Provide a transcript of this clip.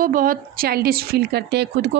बहुत childish feel करते हैं, खुद को।